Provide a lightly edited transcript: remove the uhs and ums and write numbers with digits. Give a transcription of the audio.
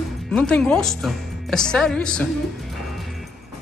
Não tem gosto? É sério isso?